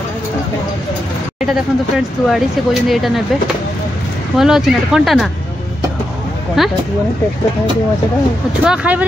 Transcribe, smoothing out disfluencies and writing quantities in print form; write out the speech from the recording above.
ଏଇଟା ଦେଖନ୍ତୁ ଫ୍ରେଣ୍ଡସ୍, ଥୁଆଡ଼ି। ସେ କହୁଛନ୍ତି ଏଇଟା ନେବେ। ଭଲ ଅଛି ନା? କଣ୍ଟା ନା? ଛୁଆ ଖାଇବେ।